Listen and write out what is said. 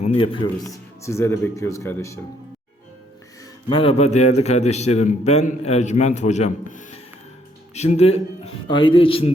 Yapıyoruz. Sizleri de bekliyoruz kardeşlerim. Merhaba değerli kardeşlerim. Ben Ercüment Hocam. Şimdi aile içinde